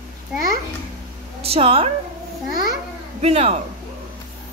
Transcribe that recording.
Sharpener.